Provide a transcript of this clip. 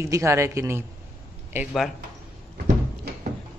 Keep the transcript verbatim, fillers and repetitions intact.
दिखा रहा है कि नहीं एक बार।